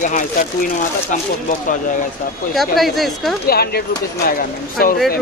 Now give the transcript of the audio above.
हाँ, इसका 2 in 1 आता है, कंपोस्ट बॉक्स आ जाएगा ऐसा आपको। क्या प्राइस है इसका? ये 100 रुपीज़ में आएगा मैम, 100 रुपये।